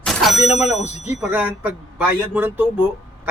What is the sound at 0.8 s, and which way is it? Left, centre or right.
Speech, left.